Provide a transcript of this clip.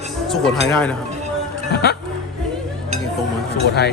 สุโขทัยได้นะครับนี่ตรงมา สุโขทัย